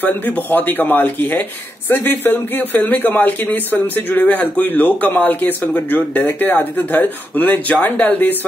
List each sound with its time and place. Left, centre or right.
0.0 s speech: left